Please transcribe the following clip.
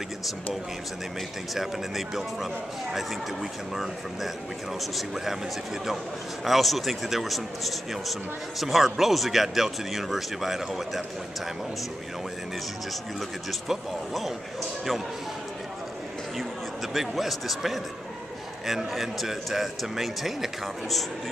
Get in some bowl games, and they made things happen, and they built from it. I think that we can learn from that. We can also see what happens if you don't. I also think that there were some hard blows that got dealt to the University of Idaho at that point in time also, and as you look at just football alone, the Big West disbanded, and to maintain a conference, the